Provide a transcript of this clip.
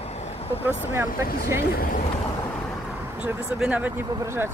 Po prostu miałam taki dzień, że wy sobie nawet nie wyobrażacie.